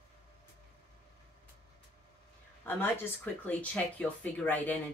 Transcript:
I might just quickly check your figure eight energy.